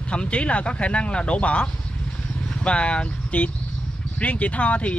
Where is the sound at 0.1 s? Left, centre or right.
Left.